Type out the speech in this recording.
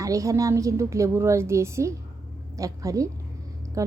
আর এখানে আমি কিন্তু লেবুর রস দিয়েছি এক ফালি, কারণ।